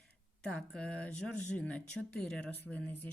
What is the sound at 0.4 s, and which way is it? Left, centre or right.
Speech, centre.